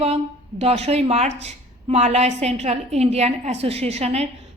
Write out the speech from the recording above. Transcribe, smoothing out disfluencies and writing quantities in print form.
এবং 10ই March Malay central Indian অ্যাসোসিয়েশনের।